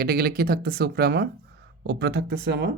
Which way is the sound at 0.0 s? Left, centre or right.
Right.